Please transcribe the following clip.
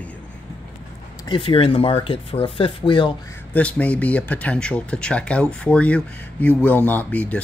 If you're in the market for a fifth wheel, this may be a potential to check out for you. You will not be disappointed.